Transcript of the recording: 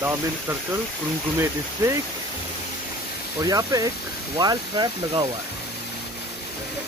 Damin circle, Kurung Kumey district. और यहाँ पे एक वाइल्ड ट्रैप लगा हुआ है।